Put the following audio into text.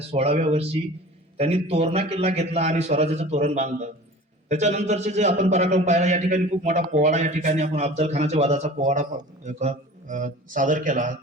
16व्या वर्षी त्यांनी तोरणा किल्ला घेतला आणि स्वराज्याचं तोरण बांधलं. त्याच्यानंतरचे जे आपण पराक्रम पाहिला, या ठिकाणी खूप मोठा पोवाडा या ठिकाणी आपण अफजल खानाच्या वादाचा पोवाडा सादर केला.